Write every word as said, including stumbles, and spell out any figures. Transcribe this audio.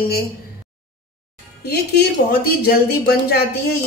ये खीर बहुत ही जल्दी बन जाती है।